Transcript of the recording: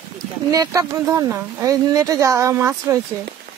নেটটা ধর না, এই নেটে যা মাছ রয়েছে।